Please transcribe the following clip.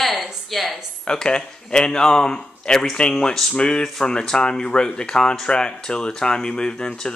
Yes, yes. Okay. And everything went smooth from the time you wrote the contract till the time you moved into